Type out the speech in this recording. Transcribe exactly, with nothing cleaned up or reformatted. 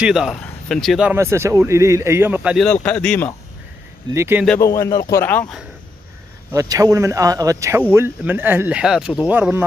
انتظار في انتظار ما ستؤول إليه الأيام القليلة القادمة. اللي كاين دابا هو ان القرعة غتحول من أ... غتحول من أهل الحارت ودوار.